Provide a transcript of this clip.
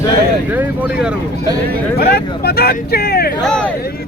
జై మోడీ గారు. భారత్ మాతా కీ.